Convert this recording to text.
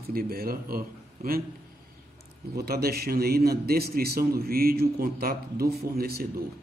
Que libera, ó, tá vendo? Eu vou estar deixando aí na descrição do vídeo o contato do fornecedor.